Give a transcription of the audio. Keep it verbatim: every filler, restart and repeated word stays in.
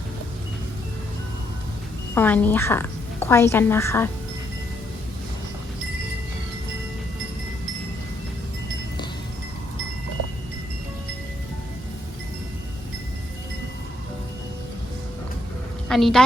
ประมาณนี้ค่ะไขว้กันนะคะ อันนี้ได้